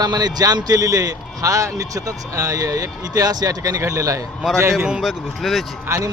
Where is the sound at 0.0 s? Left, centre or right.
Right.